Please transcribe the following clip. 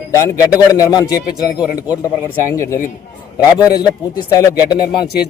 దాన్ని గడ్డ కూడా నిర్మాణం చేయించడానికి 2 కోట్ల రూపాయలు కూడా సాయం చేయడం జరిగింది. రాబోయే రోజుల్లో పూర్తి స్థాయిలో గడ్డ నిర్మాణం.